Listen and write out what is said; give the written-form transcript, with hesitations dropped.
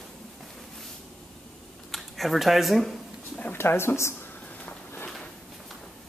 Advertising, advertisements.